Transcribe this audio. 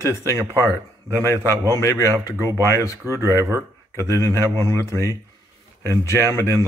This thing apart. Then I thought, well, maybe I have to go buy a screwdriver, because they didn't have one with me, and jam it in.